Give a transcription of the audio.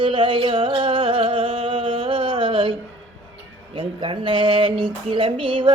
என் கண்ண நீ கிளம்பி.